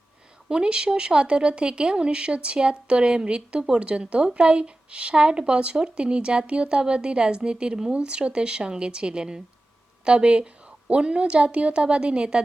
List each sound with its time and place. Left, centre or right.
0.4 s a woman's voice: right